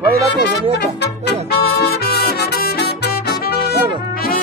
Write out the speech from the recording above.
Baila con su nieta. Venga. Vámonos.